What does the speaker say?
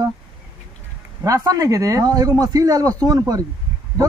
Ration नहीं के दे? हाँ, एगो मशीन ले बा सोन पर।